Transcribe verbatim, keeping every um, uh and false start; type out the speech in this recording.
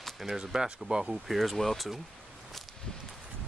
And there's a basketball hoop here as well too.